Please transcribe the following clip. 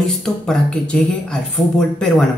Listo para que llegue al fútbol peruano.